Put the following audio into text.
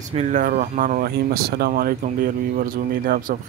बिस्मिल्लाहिर्रहमानिर्रहीम। अस्सलाम वालेकुम डियर व्यूअर्स, उम्मीद है आप सब।